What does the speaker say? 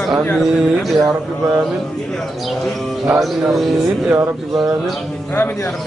Amiin yaa rabbi baay, amiin. Amiin yaa rabbi baay, amiin.